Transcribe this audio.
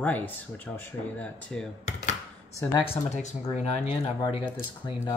Rice, which I'll show you that too. So next I'm gonna take some green onion. I've already got this cleaned up.